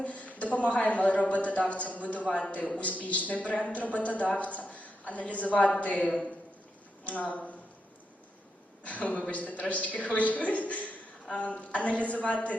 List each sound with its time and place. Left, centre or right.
0.0 s a woman's voice: left
8.8 s a woman's voice: left